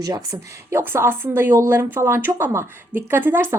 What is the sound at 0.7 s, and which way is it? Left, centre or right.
Speech, right.